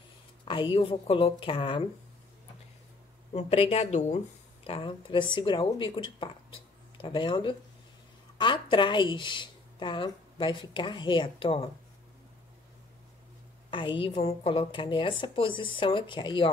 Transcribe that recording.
Aí, eu vou colocar um pregador, tá? Pra segurar o bico de pato, tá vendo? Atrás, tá? Vai ficar reto, ó. Aí, vamos colocar nessa posição aqui. Aí, ó.